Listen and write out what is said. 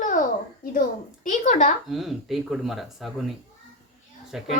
ಇದು ಟೀ ಕೂಡ. Teak wood ಮರ, ಸಾಗುನಿ ಸೆಕೆಂಡ್.